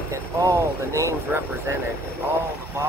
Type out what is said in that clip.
At all the names represented, all the